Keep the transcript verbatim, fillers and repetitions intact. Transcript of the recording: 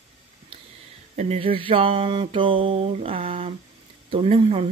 Nên rong cho à tụ nâng nó.